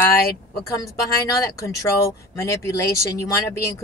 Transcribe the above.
What comes behind all that? Control, manipulation. You want to be in